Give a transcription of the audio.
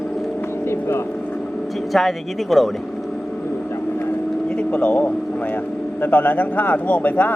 20เหรอ ใช่สิ20 กิโลดิ ไม่รู้จำไม่ได้ 20 กิโลทำไมอ่ะแต่ตอนนั้นทั้งท่าท่วงไปซ่า